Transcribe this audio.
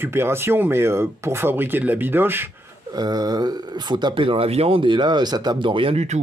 Récupération, mais pour fabriquer de la bidoche, faut taper dans la viande et là, ça tape dans rien du tout.